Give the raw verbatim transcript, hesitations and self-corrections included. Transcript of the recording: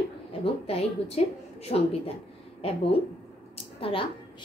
এবং তাই হচ্ছে সংবিধান। এবং তারা।